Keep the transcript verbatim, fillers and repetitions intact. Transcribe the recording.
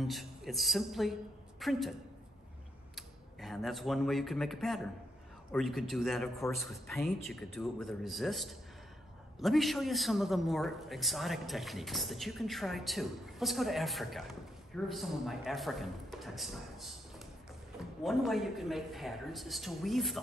It's simply printed. And that's one way you can make a pattern. Or you could do that, of course, with paint. You could do it with a resist. Let me show you some of the more exotic techniques that you can try too. Let's go to Africa. Here are some of my African textiles. One way you can make patterns is to weave them.